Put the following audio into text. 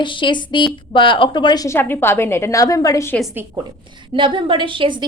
শেষ দিক বা অক্টোবরের শেষে আপনি পাবেন না, এটা নভেম্বরের শেষ দিক করে, নভেম্বরের শেষ দিক।